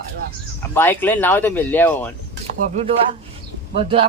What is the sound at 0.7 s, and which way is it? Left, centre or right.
Speech, centre.